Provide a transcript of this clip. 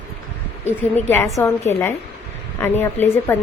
इथे मी gas on केला आहे आणि आपले जे पनीर